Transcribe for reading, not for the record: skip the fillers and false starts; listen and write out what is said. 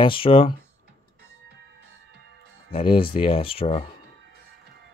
Astro? That is the Astro.